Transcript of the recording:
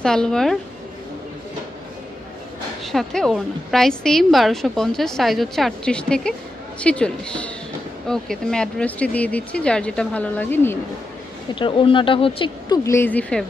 সালোয়ার সাথে ওড়না, price same 1250, size হচ্ছে 38 থেকে 46। ওকে, তো আমি অ্যাড্রেসটি দিয়ে দিচ্ছি, যার যেটা ভালো লাগে নিয়ে নেবে। এটার ওড়নাটা হচ্ছে একটু গ্লেজি।